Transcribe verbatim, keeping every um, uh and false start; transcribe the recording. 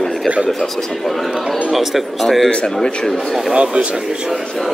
Il est capable de faire ça sans problème. Ah, c'était, Entre deux sandwichs. Entre deux sandwichs.